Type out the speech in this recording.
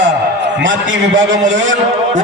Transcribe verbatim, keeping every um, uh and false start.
माती विभागामधून.